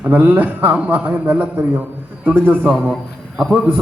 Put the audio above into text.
நல்ல, ஆமா, நல்லா தெரியும், துணிஞ்ச சோமம். அப்போ.